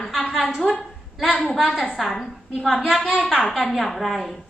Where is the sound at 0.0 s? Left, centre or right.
Centre.